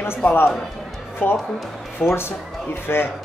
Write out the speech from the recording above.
Palavras: foco, força e fé.